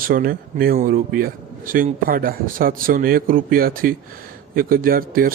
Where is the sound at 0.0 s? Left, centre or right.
Right.